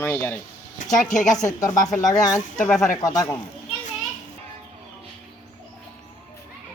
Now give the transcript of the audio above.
হয়ে গেলে। আচ্ছা ঠিক আছে, তোর বাপের লগে আজ তোর ব্যাপারে কথা কম।